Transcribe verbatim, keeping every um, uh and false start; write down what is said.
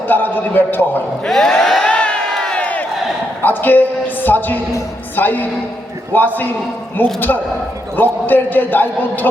তারা যদি ব্যর্থ হয়। আজকে সাজিদ, সাইদ, ওয়াসিম, মুগ্ধর রক্তের যে দায়বদ্ধ।